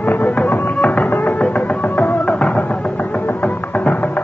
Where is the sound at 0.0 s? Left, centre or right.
Left.